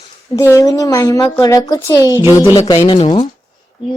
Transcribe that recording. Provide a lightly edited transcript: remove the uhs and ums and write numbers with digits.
దేవుని మహిమ కొరకు చేయుడి. యూదులకైనను.